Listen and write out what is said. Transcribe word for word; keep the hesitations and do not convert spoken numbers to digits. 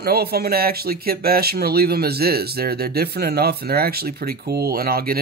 Know if I'm gonna actually kit bash them or leave them as is. They're, they're different enough, and they're actually pretty cool, and I'll get